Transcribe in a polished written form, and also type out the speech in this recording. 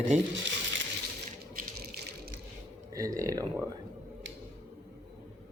এই যে এরকমভাবে।